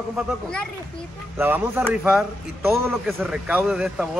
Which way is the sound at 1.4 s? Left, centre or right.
Centre.